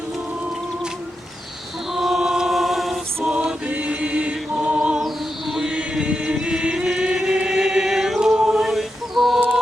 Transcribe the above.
Господи, помилуй.